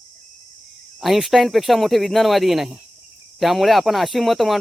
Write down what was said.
आईन्स्टाईनपेक्षा मोठे विज्ञानवादीही नाही. त्यामुळे आपण अशी मतं मांडू.